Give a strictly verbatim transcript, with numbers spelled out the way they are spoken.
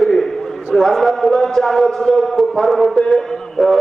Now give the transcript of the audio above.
लहान लहान मुलांच्या अंगात सुद्धा खूप फार मोठे.